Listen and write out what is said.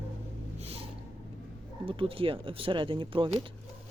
Бо тут є всередині провід.